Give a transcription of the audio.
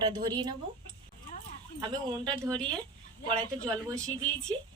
ধরিয়ে নেব। আমি উনুনটা ধরিয়ে কড়াইতে জল বসিয়ে দিয়েছি।